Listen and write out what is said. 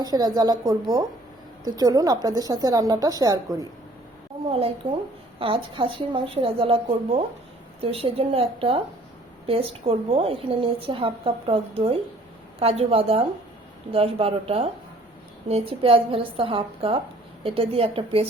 মাংস রেজালা করব। তো চলুন আপনাদের সাথে রান্নাটা শেয়ার করি। আসসালামু আলাইকুম। আজ খাসির মাংস রেজালা করব, তো সেজন্য একটা পেস্ট করব। এখানে নিয়েছি হাফ কাপ টক দই, কাজু বাদাম 10-12টা, নিয়েছি পেঁয়াজ ভেরেস্তা হাফ কাপ। এটা দিয়ে একটা পেস্ট।